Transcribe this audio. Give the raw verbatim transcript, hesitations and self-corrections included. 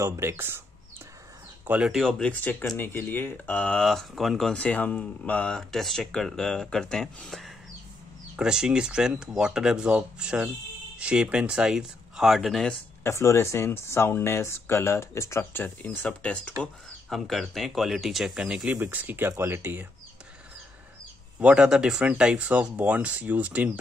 Of bricks. Quality of bricks check करने के लिए आ, कौन कौन से हम आ, टेस्ट चेक कर, आ, करते हैं? Crushing strength, water absorption, shape and size, hardness, efflorescence, soundness, colour, structure, इन सब टेस्ट को हम करते हैं क्वालिटी चेक करने के लिए ब्रिक्स की क्या क्वालिटी है। What are the different types of bonds used in?